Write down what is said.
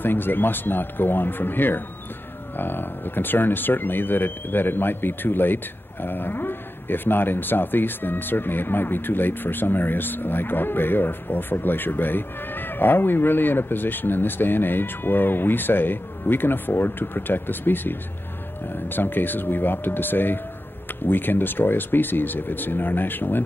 Things that must not go on from here. The concern is certainly that it might be too late. If not in Southeast, then certainly it might be too late for some areas like Auke Bay or for Glacier Bay. Are we really in a position in this day and age where we say we can afford to protect a species? In some cases, we've opted to say we can destroy a species if it's in our national interest.